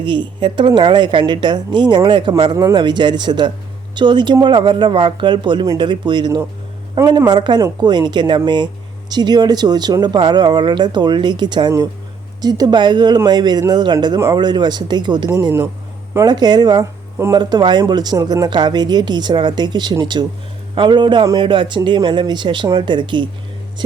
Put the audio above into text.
എത്ര നാളായി കണ്ടിട്ട്, നീ ഞങ്ങളെയൊക്കെ മറന്നെന്നാണ് വിചാരിച്ചത്. ചോദിക്കുമ്പോൾ അവരുടെ വാക്കുകൾ പോലും ഇടറിപ്പോയിരുന്നു. അങ്ങനെ മറക്കാൻ ഒക്കുമോ എനിക്കെന്റെ അമ്മയെ? ചിരിയോടെ ചോദിച്ചുകൊണ്ട് പാറു അവളുടെ തോളിലേക്ക് ചാഞ്ഞു. ജിത്ത് ബാഗുകളുമായി വരുന്നത് കണ്ടതും അവളൊരു വശത്തേക്ക് ഒതുങ്ങി നിന്നു. മോളെ കയറി വാ. ഉമ്മറത്ത് വായും പൊളിച്ചു നിൽക്കുന്ന കാവേരിയെ ടീച്ചർ അകത്തേക്ക് ക്ഷണിച്ചു. അവളോടും അമ്മയോടും അച്ഛന്റെയും എല്ലാം വിശേഷങ്ങൾ തിരക്കി.